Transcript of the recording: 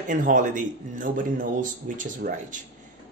And holiday, nobody knows which is right.